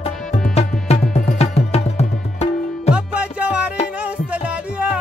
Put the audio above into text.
په جوارۍ ناسته لالیا.